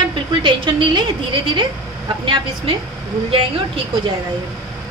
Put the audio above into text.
बिल्कुल टेंशन नहीं लें, धीरे धीरे अपने आप इसमें घुल जाएंगे और ठीक हो जाएगा ये।